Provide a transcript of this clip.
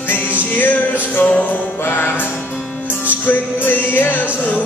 These years go by as quickly as the